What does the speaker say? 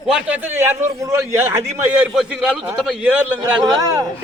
ஒருத்தர் 200 300 அதிகமா ஏறி போச்சுங்கிறாலும் சுத்தமா ஏறலங்கிறாள்.